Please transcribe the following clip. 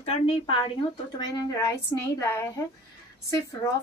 कर नहीं पा रही हूँ, तो मैंने राइस नहीं लाया है, सिर्फ रॉ।